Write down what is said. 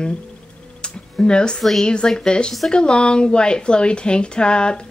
No sleeves like this, just like a long white flowy tank top.